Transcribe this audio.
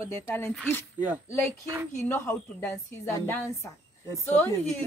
The talent. If like him, he know how to dance. He's a dancer. So he